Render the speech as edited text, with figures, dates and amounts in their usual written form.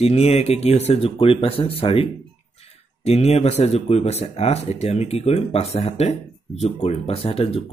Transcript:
3 1 কি হৈছে? যোগ কৰি পাইছে 4। 3 5 যোগ কৰি পাইছে 8। এতিয়া আমি কি কৰিম? 5 7 যোগ কৰিম। 5 7 যোগ।